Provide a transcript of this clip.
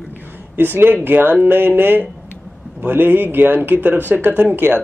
इसलिए ज्ञान नय ने भले ही ज्ञान की तरफ से कथन किया।